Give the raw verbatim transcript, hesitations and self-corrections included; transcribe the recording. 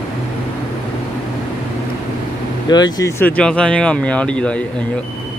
六一七四江山线到苗栗的朋友。